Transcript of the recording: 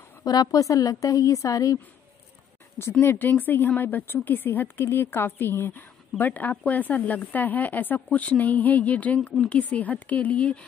और आपको ऐसा लगता है ये सारे जितने ड्रिंक्स हैं ये हमारे बच्चों की सेहत के लिए काफ़ी हैं, बट आपको ऐसा लगता है, ऐसा कुछ नहीं है। ये ड्रिंक उनकी सेहत के लिए।